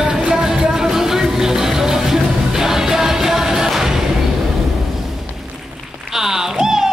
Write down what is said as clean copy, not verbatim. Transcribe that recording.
Ah.